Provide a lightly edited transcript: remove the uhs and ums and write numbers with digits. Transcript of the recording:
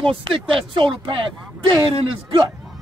Gonna stick that shoulder pad dead in his gut.